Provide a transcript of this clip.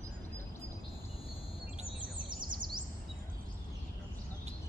(no speech)